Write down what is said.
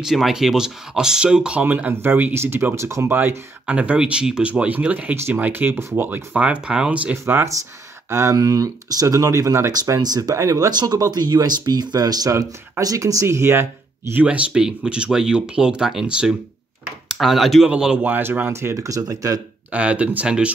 HDMI cables are so common and very easy to be able to come by, and are very cheap as well. You can get like a HDMI cable for what, like £5, if that. So they're not even that expensive. But anyway, let's talk about the USB first. So as you can see here, USB, which is where you'll plug that into. And I do have a lot of wires around here because of like the Nintendo